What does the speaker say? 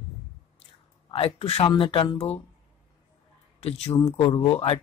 আর একটু সামনে টানবো, একটু জুম করব, আর।